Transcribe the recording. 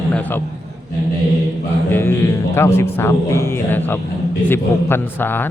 นะครับ หรือ 93 ปีนะครับ 16 พรรษา